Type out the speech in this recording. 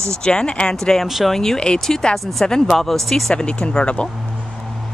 This is Jen, and today I'm showing you a 2007 Volvo C70 convertible.